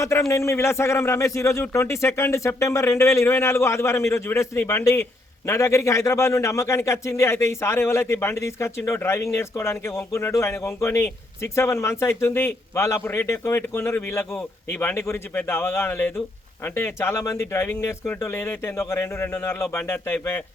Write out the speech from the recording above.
మాత్రం నేను మీ విలాసాగరం రమేష్. ఈరోజు 22 సెప్టెంబర్ 2024 ఆదివారం. ఈరోజు విడేస్తుంది ఈ బండి నా దగ్గరికి హైదరాబాద్ నుండి అమ్మకానికి వచ్చింది. అయితే ఈ సార్ ఎవరైతే ఈ బండి తీసుకొచ్చిండో డ్రైవింగ్ నేర్చుకోవడానికి కొనుక్కున్నాడు. ఆయన కొనుక్కొని 6-7 మంత్స్ అవుతుంది. వాళ్ళు అప్పుడు రేట్ ఎక్కువ పెట్టుకున్నారు. వీళ్ళకు ఈ బండి గురించి పెద్ద అవగాహన లేదు. అంటే చాలా మంది డ్రైవింగ్ నేర్చుకునేటోళ్ళు ఏదైతే ఒక 2-2.5లో బండి అత్త అయిపోయి.